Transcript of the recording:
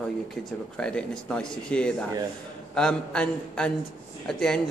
Oh, your kids are a credit, and it's nice to hear that. Yeah. And at the end